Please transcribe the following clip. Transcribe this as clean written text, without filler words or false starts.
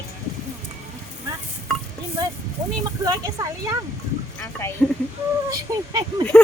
มา กินเลยโอ้นี่มะเขือแกใส่หรือยัง อาใส่